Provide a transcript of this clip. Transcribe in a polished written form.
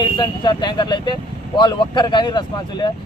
ఇస్తాను సార్ ట్యాంకర్లు అయితే వాళ్ళు ఒక్కరు కానీ రెస్పాన్స్ లే.